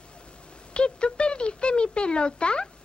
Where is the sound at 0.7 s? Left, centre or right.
Left.